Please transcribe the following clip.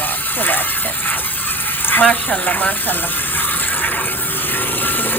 চলে আসছে। মাশাআল্লাহ মাশাআল্লাহ।